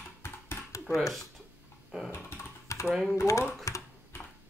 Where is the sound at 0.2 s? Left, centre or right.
Left.